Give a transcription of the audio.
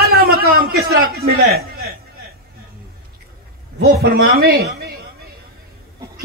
आला मकाम किस तरह मिला है? वो फरमावे।